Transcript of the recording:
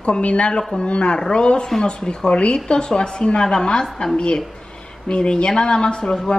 Combinarlo con un arroz, unos frijolitos o así nada más también. Miren, ya nada más se los voy a